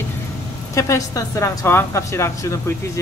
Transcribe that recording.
캐패시턴스랑 저항값이랑 주는 voltage.